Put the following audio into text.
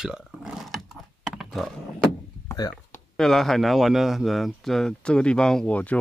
起来，啊，哎呀，要来海南玩呢，这个地方我就。